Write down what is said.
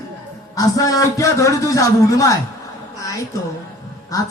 আচ্ছা, এইটা ধরি তুই যাবো নুমাই। তাই তো।